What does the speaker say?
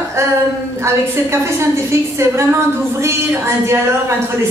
Avec ce café scientifique, c'est vraiment d'ouvrir un dialogue entre les